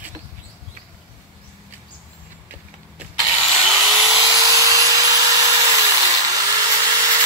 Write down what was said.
(no speech)